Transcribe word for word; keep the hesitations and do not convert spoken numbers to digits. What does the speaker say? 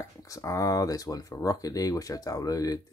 Are. There's one for Rocket League, which I've downloaded.